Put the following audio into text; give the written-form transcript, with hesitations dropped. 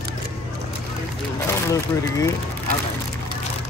That one look pretty good. Okay.